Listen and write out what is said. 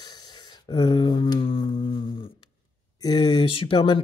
Et Superman.